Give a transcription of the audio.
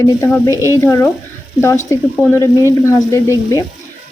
নিতে হবে। এই ধরো 10 থেকে 15 মিনিট ভাজলে দেখবে।